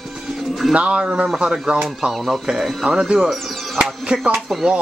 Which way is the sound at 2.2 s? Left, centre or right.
Centre.